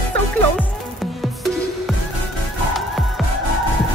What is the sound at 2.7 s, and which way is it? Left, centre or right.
Music, centre.